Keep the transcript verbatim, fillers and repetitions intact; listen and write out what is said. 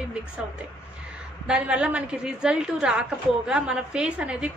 Mix అవుతాయి. దానివల్ల మనకి రిజల్ట్ రాకపోగా మన ఫేస్ అనేది.